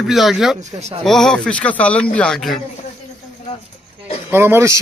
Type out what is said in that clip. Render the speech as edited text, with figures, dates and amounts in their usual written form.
भी आ गया, ओहो फिश का सालन भी आ गया। और हमारे।